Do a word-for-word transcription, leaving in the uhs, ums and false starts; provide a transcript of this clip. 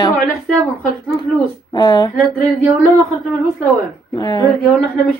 على حسابهم خرجت لهم فلوس. آه. حنا الدراري ديالنا ما خرجت لهم فلوس لا والو. آه. الدراري ديالنا حنا ماشي.